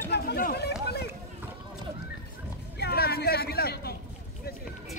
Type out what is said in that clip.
Sige lang, sige lang.